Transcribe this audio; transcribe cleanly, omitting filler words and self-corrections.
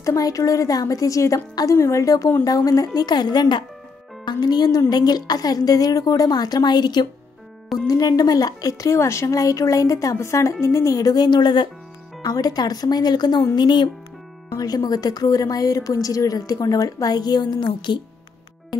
സ്വസ്ഥമായിട്ടുള്ളൊരു ദാമ്പത്യ ജീവിതം അതും ഇവളുടെ ഒപ്പം ഉണ്ടാവുമെന്ന് നീ കരുതണ്ട. അങ്ങനെയൊന്നുണ്ടെങ്കിൽ അത് അരുന്ധതിയുടെ കൂടെ മാത്രമായിരിക്കും. ഒന്നും രണ്ടുമല്ല, എത്രയോ വർഷങ്ങളായിട്ടുള്ള എന്റെ തപസ്സാണ് നിന്നെ നേടുക എന്നുള്ളത്. അവിടെ തടസ്സമായി നിൽക്കുന്ന ഒന്നിനെയും. അവളുടെ മുഖത്ത് ക്രൂരമായ ഒരു പുഞ്ചിരി വിടർത്തിക്കൊണ്ടവൾ വൈകിയെ ഒന്ന് നോക്കി.